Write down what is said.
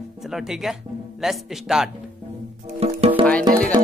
चलो ठीक है, let's start. Finally.